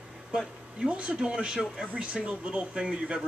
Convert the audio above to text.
But you also don't want to show every single little thing that you've ever